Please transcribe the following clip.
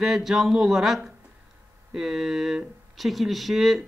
Ve canlı olarak çekilişi.